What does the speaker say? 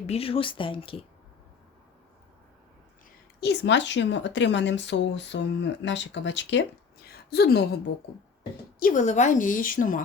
Більш густенький. І змащуємо отриманим соусом наші кабачки з одного боку. І виливаємо яєчну масу.